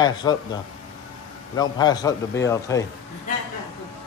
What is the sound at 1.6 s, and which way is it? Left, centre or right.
A man's voice, centre.